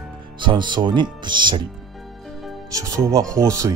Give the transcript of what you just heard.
山荘に仏舎利。初層は放水。